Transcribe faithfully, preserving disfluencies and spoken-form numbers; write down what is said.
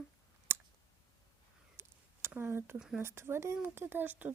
Тут у нас тваринки теж тут.